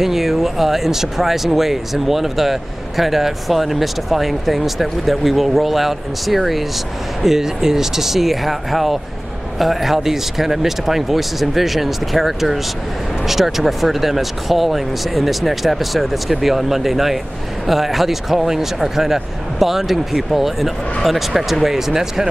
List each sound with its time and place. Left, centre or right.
0.0 s speech: centre